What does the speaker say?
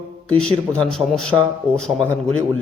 কৃষির প্রধান সমস্যা ও সমাধানগুলি উল্লেখ।